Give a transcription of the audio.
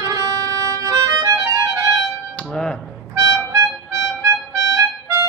Ah.